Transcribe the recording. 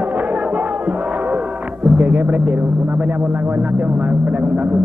¿Qué prefieres? ¿Una pelea por la gobernación o una pelea contra su?